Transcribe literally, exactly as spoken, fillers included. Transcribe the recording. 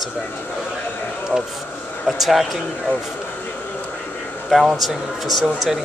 Event of attacking, of balancing, facilitating.